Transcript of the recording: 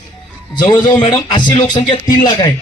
जवळजवळ मॅडम अशी लोकसंख्या 3 लाख आहे.